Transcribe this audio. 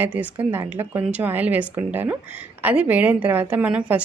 తీసుకొని దాంట్లో కొంచెం ఆయిల్ వేసుకుంటాను. అది వేడైన తర్వాత మనం ఫస్ట్.